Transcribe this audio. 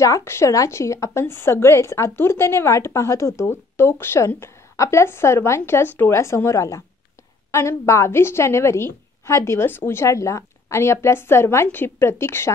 ज्या क्षणाची आपण सगळेच आतुरतेने वाट पाहत होतो तो क्षण आपल्या सर्वांच्याच डोळ्यासमोर आला आणि 22 जानेवारी हा दिवस उजाडला आणि आपल्या सर्वांची प्रतीक्षा.